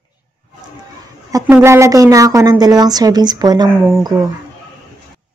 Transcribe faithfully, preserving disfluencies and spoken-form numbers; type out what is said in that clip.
At maglalagay na ako ng dalawang serving spoon ng munggo.